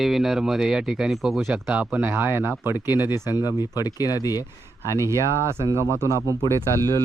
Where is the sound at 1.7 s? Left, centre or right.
Centre.